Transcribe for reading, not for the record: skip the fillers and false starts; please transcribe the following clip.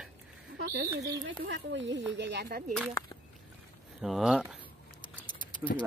Có kiểu như đi mấy chú hát gì gì dạ dạ tỉnh gì vậy? Đó.